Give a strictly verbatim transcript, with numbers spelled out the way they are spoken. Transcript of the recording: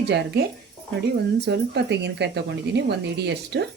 ಜಾರ್ಗೆ ನೋಡಿ, ಒಂದು ಸ್ವಲ್ಪ ತೆಂಗಿನಕಾಯಿ ತೊಗೊಂಡಿದ್ದೀನಿ, ಒಂದು ಇಡಿಯಷ್ಟು.